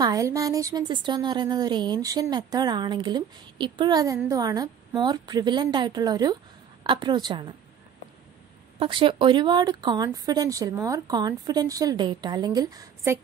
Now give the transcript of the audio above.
File management system എന്ന് പറയുന്നത് ഒരു ഏൻഷ്യന്റ് മെത്തേഡ് ആണെങ്കിലും ഇപ്പോഴും അതെന്തുവാണ്, മോർ പ്രിവിലന്റ് ആയിട്ടുള്ള ഒരു അപ്രോച്ചാണ്. പക്ഷെ ഒരുപാട് more confidential data അല്ലെങ്കിൽ